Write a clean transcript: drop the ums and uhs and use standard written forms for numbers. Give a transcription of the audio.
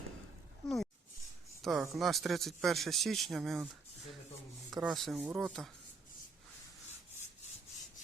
Ну, так, у нас 31 січня, ми вон красимо ворота.